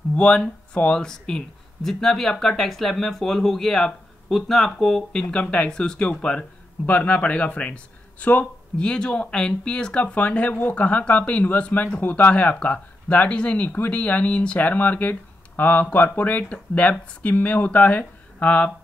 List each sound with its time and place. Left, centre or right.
0.1 s speech: centre
5.3 s speech: left
8.7 s speech: centre